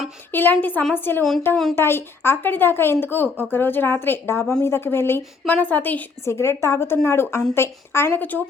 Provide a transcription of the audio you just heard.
ఇలాంటి సమస్యలు ఉంటూ ఉంటాయి. అక్కడి దాకా ఎందుకు, ఒకరోజు రాత్రి డాబా మీదకి వెళ్ళి మన సతీష్ సిగరెట్ తాగుతున్నాడు అంతే. ఆయనకు చూపి.